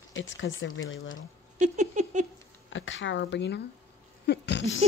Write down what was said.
It's because they're really little. A carabiner.